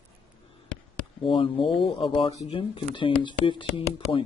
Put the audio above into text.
1 mole of oxygen contains 15.